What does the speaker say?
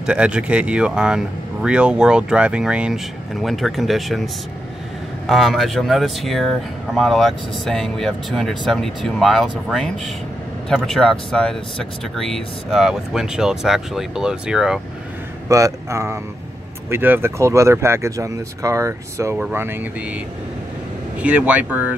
To educate you on real world driving range in winter conditions. As you'll notice here, our Model X is saying we have 272 miles of range. Temperature outside is 6 degrees. With wind chill, it's actually below zero. But we do have the cold weather package on this car, so we're running the heated wipers.